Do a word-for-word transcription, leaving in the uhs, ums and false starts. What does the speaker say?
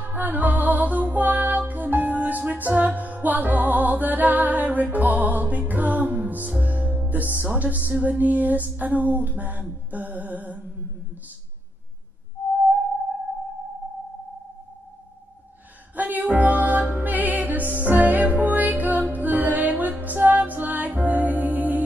And all the while canoes return, while all that I recall becomes the sort of souvenirs an old man burns. And you want me to say if we complain with terms like these.